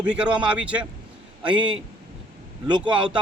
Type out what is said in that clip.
ઊભી કરવામાં આવી છે. અહીં લોકો આવતા.